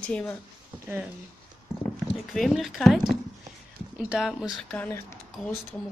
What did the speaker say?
Thema Bequemlichkeit. Und da muss ich gar nicht groß drum.